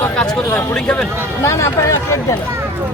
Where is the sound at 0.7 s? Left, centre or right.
Centre.